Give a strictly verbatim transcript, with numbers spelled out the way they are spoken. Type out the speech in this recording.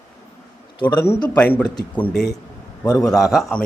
தொடர்ந்து பயன்படுத்தி கொண்டே வருவதாக அமை.